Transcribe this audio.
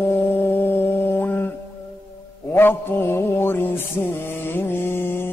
وطور سينين.